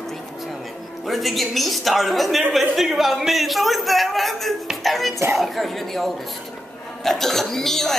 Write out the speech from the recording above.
They consume it. What did they get me started? What did everybody think about me? It's always that every time. Because you're the oldest. That doesn't mean I